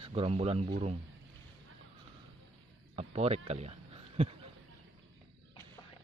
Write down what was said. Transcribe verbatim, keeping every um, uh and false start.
Segerombolan burung. Aporek kali ya.